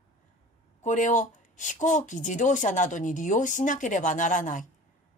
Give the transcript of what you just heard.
これを飛行機、自動車などに利用しなければならない。